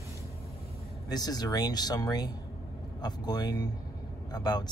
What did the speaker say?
This is the range summary of going about